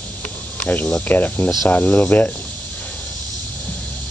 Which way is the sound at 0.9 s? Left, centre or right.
Left.